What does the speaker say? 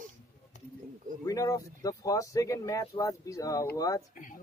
Winner of the first second match was.